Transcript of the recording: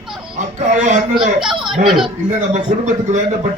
அக்காவோ அண்ணனோ இல்ல நம்ம குடும்பத்துக்கு வேண்டப்பட்ட.